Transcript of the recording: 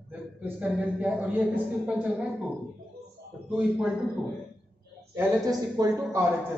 तो इसका रिजल्ट क्या है, और ये किसके इक्वल चल रहा है, 2, तो 2 equal to 2, LHS equal to RHS।